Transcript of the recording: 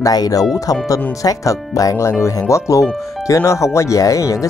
Đầy đủ thông tin xác thực bạn là người Hàn Quốc luôn, chứ nó không có dễ những cái.